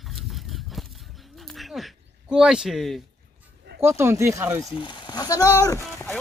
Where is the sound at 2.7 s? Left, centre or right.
Centre.